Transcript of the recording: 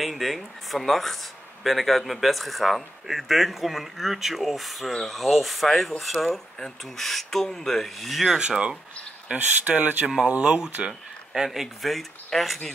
Eén ding. Vannacht ben ik uit mijn bed gegaan. Ik denk om een uurtje of 4:30 of zo. En toen stonden hier zo een stelletje maloten. En ik weet echt niet.